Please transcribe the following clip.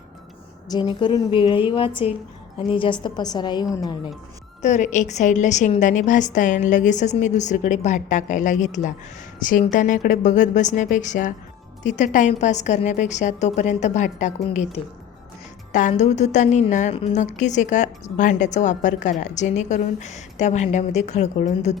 जेणेकरून वेळही वाचेल आणि जास्त पसाराही होणार नाही. तर एक साईडला शेंगदाणे भाजताय आणि लगेचच मी दुसरीकडे भात टाकायला घेतला. शेंगदाण्याकडे बघत बसण्यापेक्षा, तिथं टाईमपास करण्यापेक्षा तोपर्यंत भात टाकून घेते. तांदूळ धुताना ना नक्कीच एका भांड्याचा वापर करा, जेणेकरून त्या भांड्यामध्ये खळखळून धुत.